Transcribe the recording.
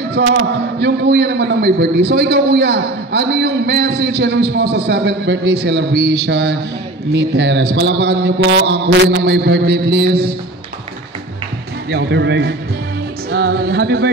So, yung kuya naman ng may birthday. So, ikaw kuya, ano yung message and wish mo sa 7th birthday celebration ni Teres? Palakpakan niyo po ang kuya ng may birthday, please. Hindi ako perfect. Happy birthday.